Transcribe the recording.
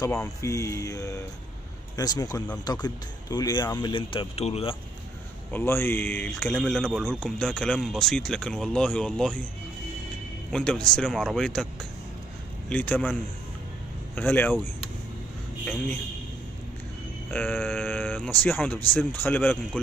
طبعا في ناس ممكن تنتقد تقول إيه يا عم اللي انت بتقوله ده. والله الكلام اللي أنا بقوله لكم ده كلام بسيط، لكن والله والله وانت بتستلم عربيتك ليه تمن غالي قوي، فاهمني؟ نصيحة وانت بتستلم تخلي بالك من كل.